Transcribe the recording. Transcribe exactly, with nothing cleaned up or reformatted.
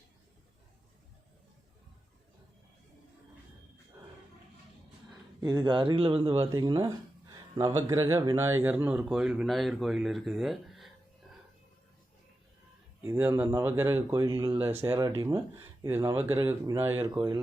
இதுக்கு அருகில் வந்து பார்த்திங்கன்னா நவக்கிரக விநாயகர்னு ஒரு கோயில், விநாயகர் கோயில் இருக்குது. இது அந்த நவக்கிரக கோயில்களில் சேராட்டியுமே இது நவக்கிரக விநாயகர் கோயில்.